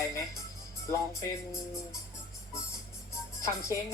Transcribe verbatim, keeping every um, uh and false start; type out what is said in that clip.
ไหม ลองเป็น ทำเค้ก